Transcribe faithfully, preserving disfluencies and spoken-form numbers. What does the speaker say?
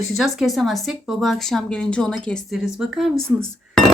Çalışacağız. Kesemezsek baba akşam gelince ona kestiririz. Bakar mısınız?